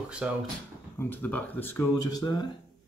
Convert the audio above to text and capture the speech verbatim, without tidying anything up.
Looks out onto the back of the school just there.